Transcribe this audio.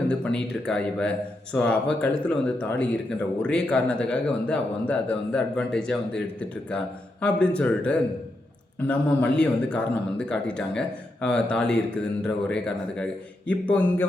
வந்து பண்ணிகிட்டு இருக்கா இவ. ஸோ அவள் கழுத்தில் வந்து தாலி இருக்குன்ற ஒரே காரணத்துக்காக வந்து அவள் வந்து அதை வந்து அட்வான்டேஜாக வந்து எடுத்துகிட்டு இருக்கா அப்படின்னு சொல்லிட்டு நம்ம மல்லியை வந்து காரணம் வந்து காட்டிட்டாங்க, தாலி இருக்குதுன்ற ஒரே காரணத்துக்காக. இப்போ இங்கே.